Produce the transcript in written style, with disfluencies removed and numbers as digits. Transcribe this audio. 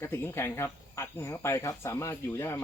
กระติกน้ำแข็งครับอัดน้ำแข็งเข้าไปครับ สามารถอยู่ได้ประมาณ